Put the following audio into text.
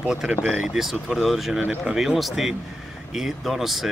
Potrebe i gdje se utvrde određene nepravilnosti i donose.